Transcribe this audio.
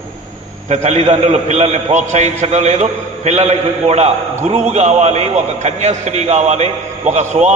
తల్లిదండ్రులు పిల్లల్ని ప్రోత్సహించడం లేదు. పిల్లలకి కూడా గురువు కావాలి, ఒక కన్యాస్త్రీ కావాలి, ఒక.